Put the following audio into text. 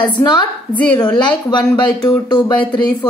Does not 0, like 1 by 2, 2 by 3, 4.